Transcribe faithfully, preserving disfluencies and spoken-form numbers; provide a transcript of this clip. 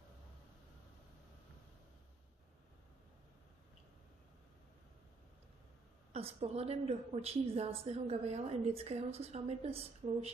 A s pohledem do očí vzácného gaviála indického se s vámi dnes loučí.